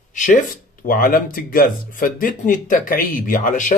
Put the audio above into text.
Shift وعلامة الجذر، فادتني التكعيبي علشان.